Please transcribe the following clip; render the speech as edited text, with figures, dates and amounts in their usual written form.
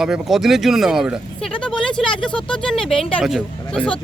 হবে বা কদিনের জন্য নেওয়া হবে এটা? সেটা তো বলেছিল আজকে 70 জন নেবে ইন্টারভিউ। তো।